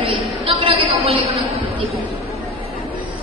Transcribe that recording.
Bien. No creo que comulgue con la política.